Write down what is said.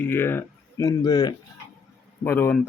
ಹೀಗೆ ಮುಂದೆ ಬರುವಂಥ.